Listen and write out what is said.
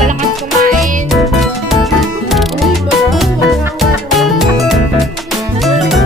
Malakas kumain.